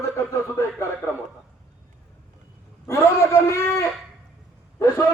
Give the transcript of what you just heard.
विरोधकांचा सुद्धा एक कार्यक्रम होता. विरोधकांनी यशवंत.